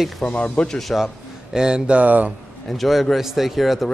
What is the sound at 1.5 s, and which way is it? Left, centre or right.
Speech, centre.